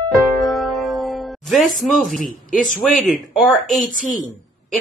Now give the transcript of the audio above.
This movie is rated R18. It